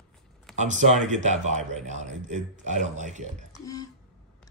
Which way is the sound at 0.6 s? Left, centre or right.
Right.